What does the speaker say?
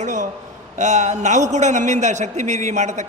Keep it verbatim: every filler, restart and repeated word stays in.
ನಾವು ಕೂಡ ನಮ್ಮಿಂದ ಶಕ್ತಿ ಮೀರಿ ಮಾಡತಕ್ಕ.